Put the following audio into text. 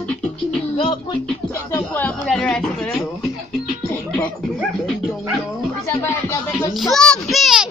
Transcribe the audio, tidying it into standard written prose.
Go put some coal and put on the rice, you know. It's a vibe that Fluffy!